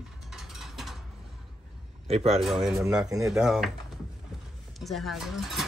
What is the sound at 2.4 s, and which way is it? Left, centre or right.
Speech, centre.